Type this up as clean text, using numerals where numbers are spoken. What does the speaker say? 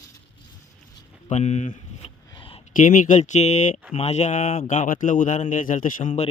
पण केमिकलचे माझ्या गावातलं उदाहरण द्यायचं झालं तर 100.